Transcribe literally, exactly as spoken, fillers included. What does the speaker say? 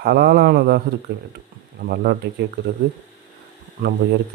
ஹலாலானதாக இருக்க வேண்டும். நம்ம அல்லாஹ்ட்ட கேட்குறது நம்ம ஏற்கனவே.